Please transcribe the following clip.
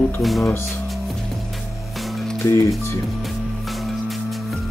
Тут у нас третий.